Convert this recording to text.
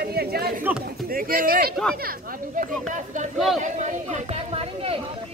देखिए।